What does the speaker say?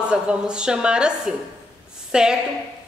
Vamos chamar assim, certo?